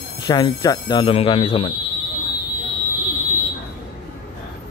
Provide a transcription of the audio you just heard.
下一站，让我们关闭车门。